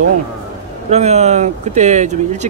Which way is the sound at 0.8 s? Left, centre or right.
Right.